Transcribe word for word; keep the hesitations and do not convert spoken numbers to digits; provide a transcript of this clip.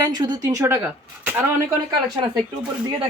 শুধু তিনশো টাকা। আরো অনেক অনেক কালেকশন আছে, একটু উপরের দিকে।